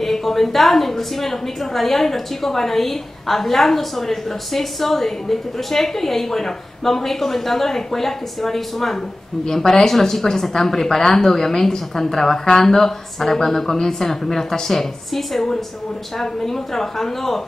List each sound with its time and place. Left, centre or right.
0.0 s a woman's voice: centre